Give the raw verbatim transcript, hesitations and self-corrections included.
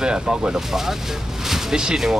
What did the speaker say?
来包过两百，你信我。